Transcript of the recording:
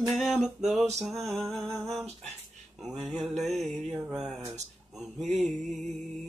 Remember those times when you laid your eyes on me.